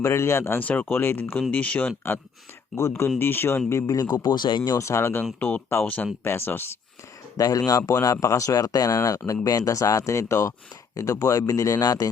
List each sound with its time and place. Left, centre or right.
0.0 s speech: left
0.6 s speech: left
2.7 s speech: left
3.9 s speech: left
4.8 s speech: left
5.4 s speech: left
7.3 s speech: left
8.0 s speech: left